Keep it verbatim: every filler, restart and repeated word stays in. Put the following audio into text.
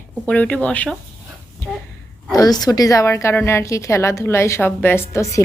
উপরে উঠে বসো। তো ছুটি যাওয়ার কারণে আর কি খেলাধুলায় সব ব্যস্ত ছিল।